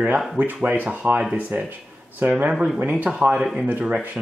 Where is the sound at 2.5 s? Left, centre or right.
Centre.